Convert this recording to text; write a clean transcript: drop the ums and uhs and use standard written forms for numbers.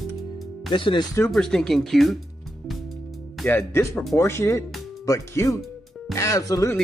This one is super stinking cute. Yeah, disproportionate, but cute. Absolutely.